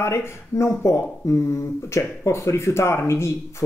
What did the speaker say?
Non può, cioè posso rifiutarmi di